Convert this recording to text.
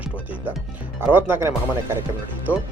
ವತಿಯಿಂದ 64ನೇ ಮಹಾಮನೆ ಕಾರ್ಯಕ್ರಮ ನಡೆಯಿತು.